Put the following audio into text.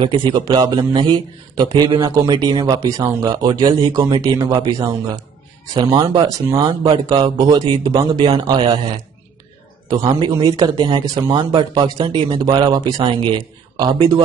अगर किसी को प्रॉब्लम नहीं तो फिर भी मैं कौमी टीम में वापस आऊँगा और जल्द ही कौमी टीम में वापस आऊँगा। सलमान बट का बहुत ही दबंग बयान आया है, तो हम भी उम्मीद करते हैं कि सलमान बट पाकिस्तान टीम में दोबारा वापस आएंगे। आप भी दुआ।